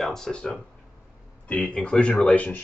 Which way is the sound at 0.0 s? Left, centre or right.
Centre.